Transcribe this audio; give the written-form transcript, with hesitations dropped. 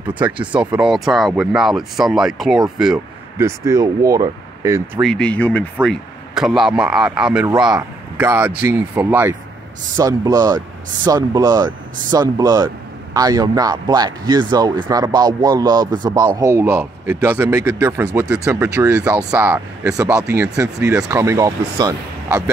Protect yourself at all times with knowledge, sunlight, chlorophyll, distilled water, and 3D human free. Kalama'at Amen Ra, God gene for life. Sunblood, sunblood, sunblood. I am not black, Yizzo. It's not about one love, it's about whole love. It doesn't make a difference what the temperature is outside. It's about the intensity that's coming off the sun.